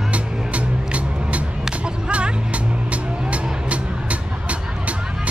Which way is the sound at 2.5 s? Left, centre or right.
Right.